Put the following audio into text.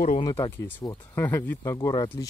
Горы он и так есть. Вот. Вид на горы отличный.